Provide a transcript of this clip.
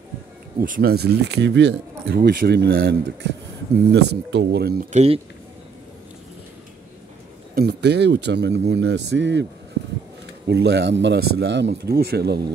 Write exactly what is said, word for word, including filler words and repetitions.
وسمعت اللي كيبيع هو يشري من عندك. الناس مطورين، نقي نقي وثمن مناسب، والله يعمرها سلعه، ما نكذبوش على الله.